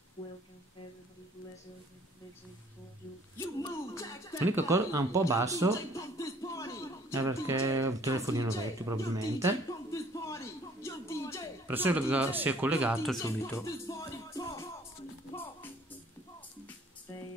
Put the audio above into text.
L'unica cosa è un po' basso, è perché è un telefonino vecchio probabilmente, però si è collegato subito.